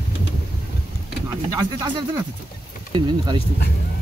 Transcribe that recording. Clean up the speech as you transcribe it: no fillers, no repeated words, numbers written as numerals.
ادعس ادعس ثلاثة. من خرجت.